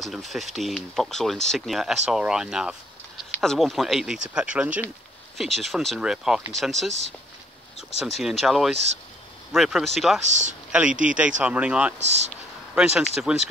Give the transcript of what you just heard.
2015 Vauxhall Insignia SRi Nav. Has a 1.8 litre petrol engine, features front and rear parking sensors, 17-inch alloys, rear privacy glass, LED daytime running lights, rain sensitive windscreen.